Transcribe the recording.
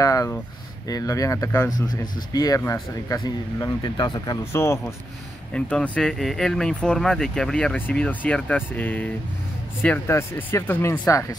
Lo habían atacado en sus piernas, casi lo han intentado sacar los ojos. Entonces él me informa de que habría recibido ciertos mensajes.